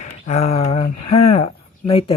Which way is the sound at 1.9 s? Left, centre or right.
Left.